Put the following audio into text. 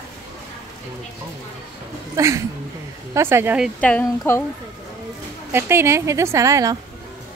Có xài cho chơi không khô. Cái cây này, mấy tôi xài lại rồi.